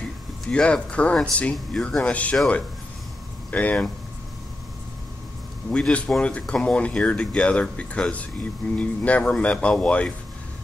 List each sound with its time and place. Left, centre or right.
0.5 s speech: centre
3.4 s speech: centre
5.7 s speech: centre